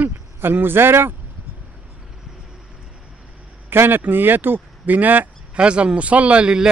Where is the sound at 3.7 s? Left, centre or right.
Right.